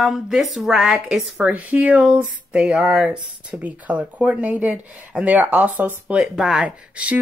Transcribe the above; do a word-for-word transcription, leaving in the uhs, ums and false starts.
Um, this rack is for heels. They are to be color coordinated, and they are also split by shoes.